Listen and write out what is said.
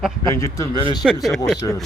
Ben gittim, ben hiç kimse borç çevirmem.